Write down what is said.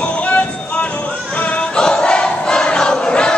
Bullets flying all around. Bullets flying all around.